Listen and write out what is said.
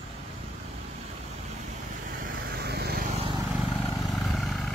(no speech)